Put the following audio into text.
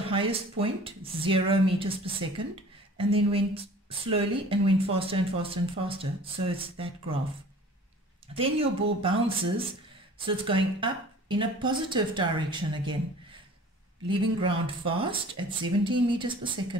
Highest point, 0 meters per second, and then went slowly and went faster and faster and faster. So it's that graph. Then your ball bounces, so it's going up in a positive direction again, leaving ground fast at 17 meters per second.